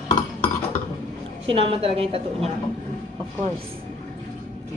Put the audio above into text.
Sinama talaga yung tattoo niya. Of course.